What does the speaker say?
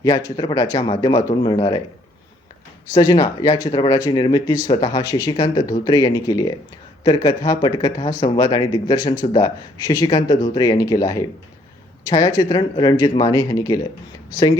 या चित्रपटाच्या माध्यमातून मिळणार आहे. सजना या चित्रपटाची निर्मिती स्वतः शशिकांत धोत्रे यांनी केली आहे, तर कथा, पटकथा, संवाद आणि दिग्दर्शनसुद्धा शशिकांत धोत्रे यांनी केलं आहे. छायाचित्रण रणजित माने यांनी केलं. संगीत.